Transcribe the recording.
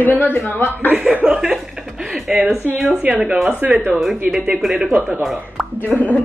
自分の自慢は？親友の好きなところは全てを受け入れてくれるところ。自分の。